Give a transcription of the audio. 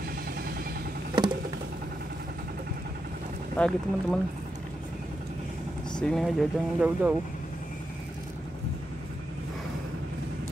Lagi teman-teman. Sini aja, jangan jauh-jauh.